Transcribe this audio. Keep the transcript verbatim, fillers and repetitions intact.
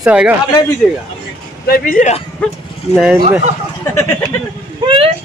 आएगा। आप नहीं पीजिएगा, नहीं पीजिएगा। नहीं।